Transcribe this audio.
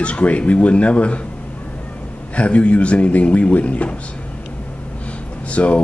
Is great. We would never have you use anything we wouldn't use. So.